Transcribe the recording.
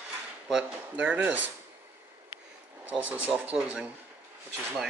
But there it is. It's also self-closing, which is nice.